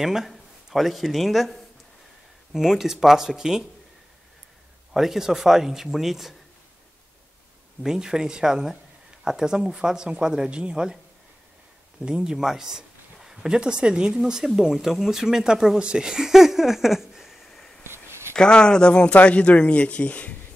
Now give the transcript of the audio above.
Olha que linda. Muito espaço aqui. Olha que sofá, gente, bonito. Bem diferenciado, né? Até as almofadas são quadradinhas, olha. Lindo demais. Não adianta ser lindo e não ser bom, então vamos experimentar pra você. Cara, dá vontade de dormir aqui.